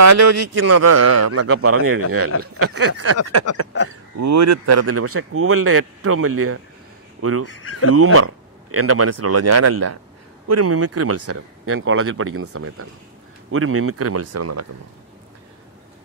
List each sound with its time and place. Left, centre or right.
0.0 s a man's voice: right
4.2 s a man's voice: right